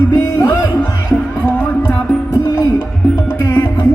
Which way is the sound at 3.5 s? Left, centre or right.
Left.